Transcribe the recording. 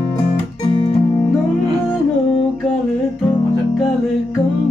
Nom ngo kalíto, kalíkam.